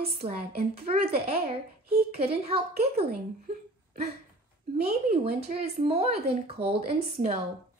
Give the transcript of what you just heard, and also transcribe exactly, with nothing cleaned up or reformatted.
His sled and through the air, he couldn't help giggling. Maybe winter is more than cold and snow.